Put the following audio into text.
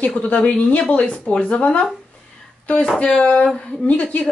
Никаких вот удобрений не было использовано. То есть никаких